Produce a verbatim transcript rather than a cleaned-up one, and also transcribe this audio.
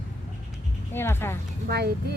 นี่แหละค่ะ ใบที่